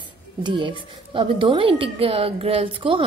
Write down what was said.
dx। तो अब दोनों इंटीग्रल्स को।